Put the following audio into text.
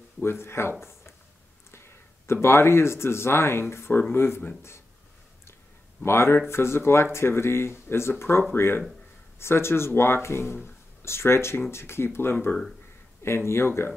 with health. The body is designed for movement. Moderate physical activity is appropriate, such as walking, stretching to keep limber, and yoga.